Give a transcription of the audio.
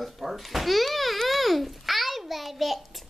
Best part. I love it.